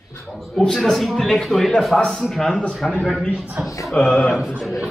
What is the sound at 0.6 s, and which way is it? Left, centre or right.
A man's voice, centre.